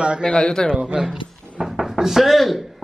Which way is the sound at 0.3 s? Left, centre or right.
Left.